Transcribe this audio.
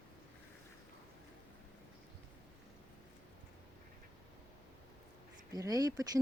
Спіреї починають.